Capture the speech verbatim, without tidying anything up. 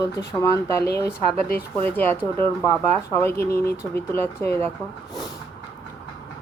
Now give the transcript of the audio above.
চলছে সমান তালে। ওই সাদা ড্রেস পরে যে আছে ওটা ওর বাবা, সবাইকে নিয়ে নিয়ে ছবি তোলাচ্ছে, ওই দেখো।